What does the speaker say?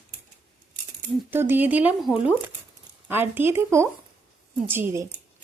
তো দিয়ে দিলাম হলুদ আর দিয়ে দেব জিরে।